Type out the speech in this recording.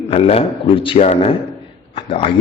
நல்ல குளிர்ச்சியான அந்த.